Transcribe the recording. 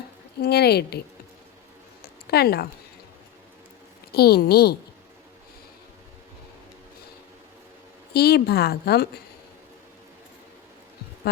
ഇങ്ങനെ കിട്ടി, കണ്ടോ? ഇനി ഈ ഭാഗം.